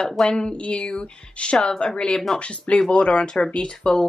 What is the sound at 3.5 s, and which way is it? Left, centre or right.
Speech, left.